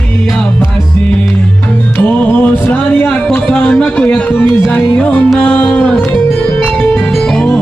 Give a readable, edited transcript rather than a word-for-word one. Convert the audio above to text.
বাসি। ও সারিয়া কথা না কইয়া তুমি যাইও না। ও।